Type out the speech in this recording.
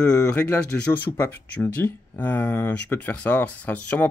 Le réglage des géosoupapes, tu me dis, je peux te faire ça. Alors, ça sera sûrement